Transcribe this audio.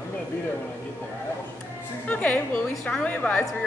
I'm gonna be there when I get there. Okay, well, we strongly advise for your